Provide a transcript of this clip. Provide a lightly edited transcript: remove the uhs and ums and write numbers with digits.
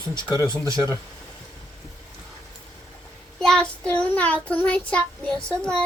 Çıkarıyorsun dışarı. Yastığın altına saklıyorsun.